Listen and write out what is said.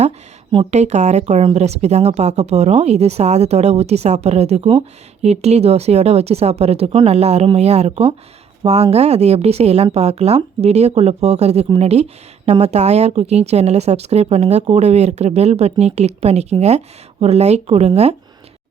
முட்டை கார குழம்பு ரெசிபி தாங்க பார்க்க போகிறோம். இது சாதத்தோடு ஊற்றி சாப்பிட்றதுக்கும் இட்லி தோசையோடு வச்சு சாப்பிட்றதுக்கும் நல்லா அருமையாக இருக்கும். வாங்க அது எப்படி செய்யலான்னு பார்க்கலாம். வீடியோக்குள்ளே போகிறதுக்கு முன்னாடி நம்ம தாயார் குக்கிங் சேனலை சப்ஸ்கிரைப் பண்ணுங்கள். கூடவே இருக்கிற பெல் பட்டனையும் கிளிக் பண்ணிக்கோங்க. ஒரு லைக் கொடுங்க.